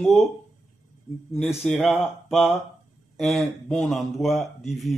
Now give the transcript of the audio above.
Ne sera pas un bon endroit d'y vivre.